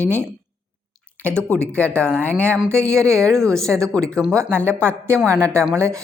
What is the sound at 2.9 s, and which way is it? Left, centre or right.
Speech, right.